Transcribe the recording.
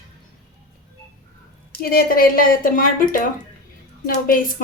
ಇದೇ ಥರ ಎಲ್ಲ ಮಾಡಿಬಿಟ್ಟು ನಾವು ಬೇಯಿಸ್ಕೊಂಡು.